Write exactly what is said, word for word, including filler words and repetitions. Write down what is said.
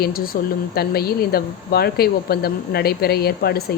என்று சொல்லும் தன்மையில் இந்த வாழ்க்கை ஒப்பந்தம் நடைபெற ஏற்பாடு செய்ய.